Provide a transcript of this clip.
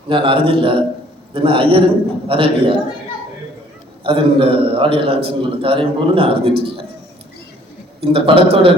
ഞാൻ അറിഞ്ഞില്ല. പിന്നെ അയ്യർ അറേബ്യ അതിന്റെ ഓഡിയോ ലോഞ്ചിനുള്ള കാര്യം പോലും ഞാൻ അറിഞ്ഞിട്ടില്ല. இந்த படத்தோட.